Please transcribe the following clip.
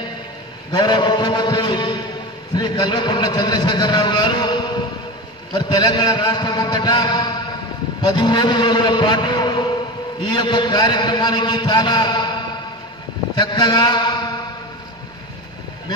గౌరవ ముఖ్యమంత్రి శ్రీ కల్వకుంట్ల చంద్రశేఖరరావు గారు మరి తెలంగాణ రాష్ట్రం అంతటా 15 రోజుల పాటు ఈ యొక్క కార్యక్రమానికి చాలా చక్కగా.